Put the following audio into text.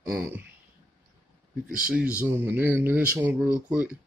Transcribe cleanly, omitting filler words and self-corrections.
You can see zooming in this one real quick.